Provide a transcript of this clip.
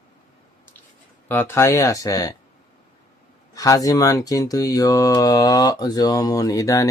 কথাই আসে। হাজিমান কিন্তু ইয়জমুন।